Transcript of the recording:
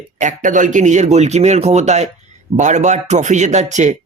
একটা দলকে নিজের গোলকিপিংয়ের ক্ষমতায় বারবার ট্রফি জেতাচ্ছে।